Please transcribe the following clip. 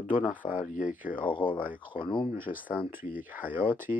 دو نفر، یک آقا و یک خانم، نشستن توی یک حیاطی.